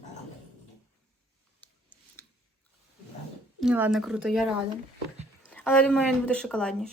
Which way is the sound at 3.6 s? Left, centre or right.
Centre.